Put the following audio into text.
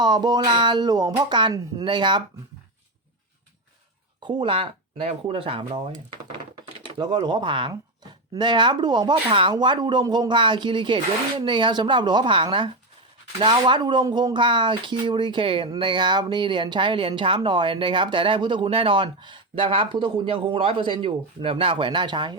โบราณหลวงพ่อกันนะครับ คู่ละนะครับคู่ละ300แล้วก็หลวงพ่อผาง นะครับหลวงพ่อผางวัดอุดมคงคาคีรีเขตก็ที่นะครับสำหรับหลวงพ่อผางนะ ดาววัดอุดมคงคาคีรีเขตนะครับนี่เหรียญใช้เหรียญช้ำหน่อยนะครับ แต่ได้พุทธคุณแน่นอนนะครับ พุทธคุณยังคง100%อยู่แบบหน้าแขวนหน้าใช้